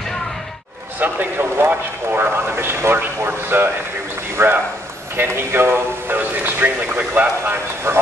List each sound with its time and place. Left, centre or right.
0.9 s speech: right
7.9 s speech: right